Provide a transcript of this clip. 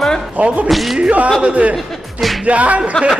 ของก็ผีมาเลยสิกินยาง